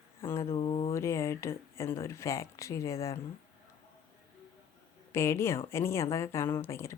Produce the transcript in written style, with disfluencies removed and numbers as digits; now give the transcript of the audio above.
അങ്ങ് ദൂരെയായിട്ട് എന്തോ ഒരു ഫാക്ടറിയുടേതാണ്. പേടിയാവും എനിക്ക് അതൊക്കെ കാണുമ്പോൾ ഭയങ്കര.